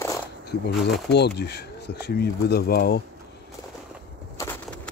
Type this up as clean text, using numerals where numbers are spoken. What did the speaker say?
Chyba że za płot gdzieś, tak się mi wydawało.